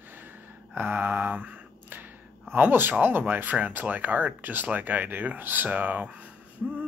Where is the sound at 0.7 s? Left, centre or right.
Right.